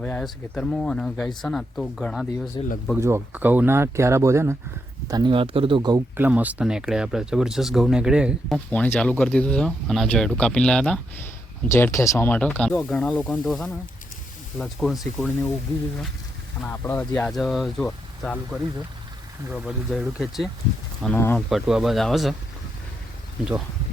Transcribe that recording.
હવે આવ્યો છે ખેતરમાં અને ગાઈસ છે ને, આજ તો ઘણા દિવસે લગભગ જો ઘઉંના ક્યારા બોધે ને તાની વાત કરું તો ઘઉં કેટલા મસ્ત નીકળે, આપણે જબરજસ્ત ઘઉં નીકળે. પોણી ચાલુ કરી દીધું છે અને આ જયડું કાપીને લાવ્યા હતા જેડ ખેંચવા માટે, કારણ તો ઘણા લોકોને તો છે ને લચકો સિકોડીને એવું ઉગી ગયું છે અને આપણે હજી આજે જો ચાલુ કર્યું છે. જો બધું જયડું ખેંચીએ અને પટુઆ બાદ આવે છે જો.